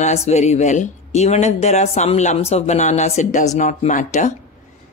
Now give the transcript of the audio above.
Very well. Even if there are some lumps of bananas, it does not matter.